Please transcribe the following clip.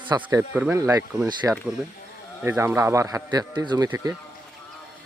Subscribe করবেন, like comment share করবেন। এই যে আমরা আবার হাঁটতে হাঁটতে জমি থেকে।